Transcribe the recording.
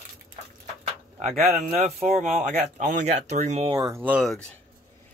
I got enough for them all. I only got 3 more lugs.